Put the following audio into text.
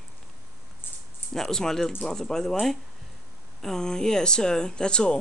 That was my little brother, by the way. Yeah, so that's all.